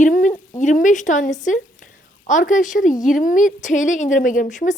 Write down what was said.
20 25 tanesi arkadaşlar 20 TL indirime girmiş. Mesela.